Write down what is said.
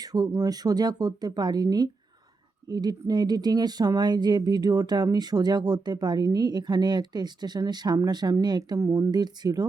সোজা করতে পারিনি, এডিটিংয়ের সময় যে ভিডিওটা আমি সোজা করতে পারিনি। এখানে একটা স্টেশনের সামনাসামনি একটা মন্দির ছিল।